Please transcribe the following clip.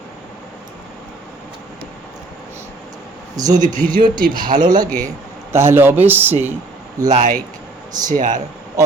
যদি ভিডিওটি ভালো লাগে তাহলে অবশ্যই লাইক, শেয়ার।